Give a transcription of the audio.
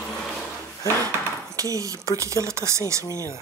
Por que que ela tá assim, essa menina?